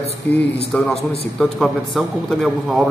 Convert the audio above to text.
Que estão em nosso município, tanto de pavimentação como também algumas obras.